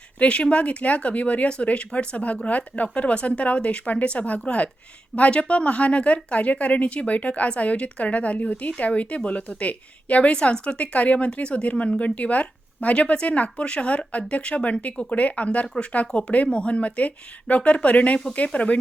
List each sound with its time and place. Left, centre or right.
0.2 s a woman's voice: left